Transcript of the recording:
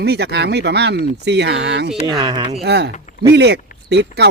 มีจากหางมีประมาณสี่หาง สี่ห้าหาง เออ มีเลขติด